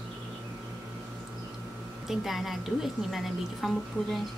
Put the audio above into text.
Wat ik daarna doe, ik neem dan een beetje van mijn poeder.